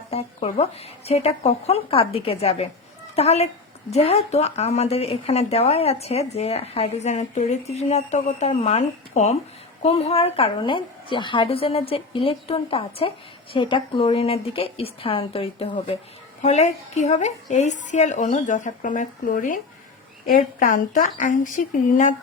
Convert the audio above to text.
ত্যাগ করব সেটা কখন কার দিকে যাবে। তাহলে যেহেতু আমাদের এখানে দেওয়াই আছে যে হাইড্রোজেনের তড়িৎ ঋণাত্মকতার মান কম কম হওয়ার কারণে যে হাইড্রোজেনের যে ইলেকট্রনটা আছে সেটা ক্লোরিনের দিকে স্থানান্তরিত হবে। ফলে কি হবে, HCl অণু যথাক্রমে ক্লোরিন এর প্রান্ত আংশিক ঋণাত্মক।